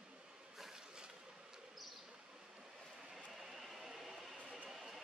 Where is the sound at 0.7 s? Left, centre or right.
Right.